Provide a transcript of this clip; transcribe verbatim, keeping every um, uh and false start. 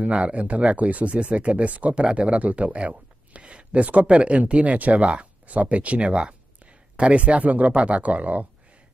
Întâlnirea cu Iisus este că descoperi adevăratul tău eu. Descoperi în tine ceva sau pe cineva care se află îngropat acolo.